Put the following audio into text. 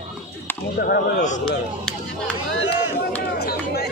মুখটা খারাপ হয়ে গেল।